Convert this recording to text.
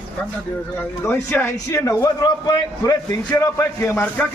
280, 90 रुपये, पुरे 300 रुपये, के मार्का.